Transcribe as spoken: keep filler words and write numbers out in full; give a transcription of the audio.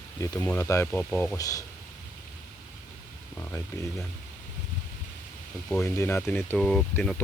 Dito muna tayo po focus, mga kaibigan. Pag po hindi natin ito tinutukan.